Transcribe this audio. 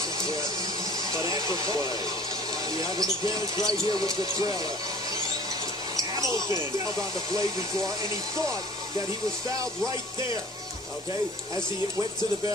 But after play, you have an advantage right here with the trailer. Hamilton held on the play before, and he thought that he was fouled right there. Okay, as he went to the.